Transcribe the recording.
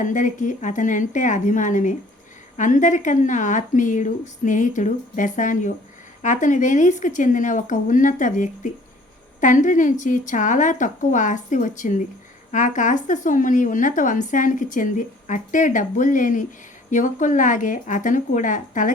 అందరికీ అతనంటే అభిమానమే. అందరికన్నా ఆత్మీయుడు, స్నేహితుడు బసానియో. అతను వెనీస్కు చెందిన ఒక ఉన్నత వ్యక్తి. తండ్రి నుంచి చాలా తక్కువ ఆస్తి వచ్చింది. ఆ కాస్త సొమ్ముని ఉన్నత వంశానికి చెంది అట్టే డబ్బుల్లేని యువకుల్లాగే అతను కూడా తల.